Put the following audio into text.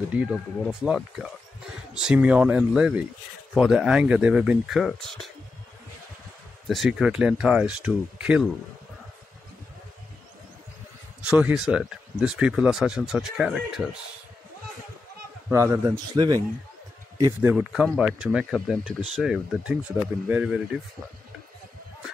The deed of the word of Lord God. Simeon and Levi, for their anger they have been cursed. They secretly enticed to kill. So he said, these people are such and such characters. Rather than slaving, if they would come back to make up them to be saved, the things would have been very, very different.